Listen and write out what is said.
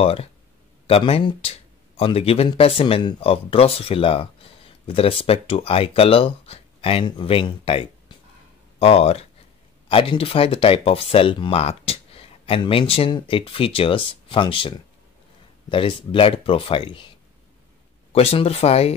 Or comment on the given specimen of Drosophila with respect to eye color and wing type. Or identify the type of cell marked and mention its features, function, that is blood profile. Question number 5.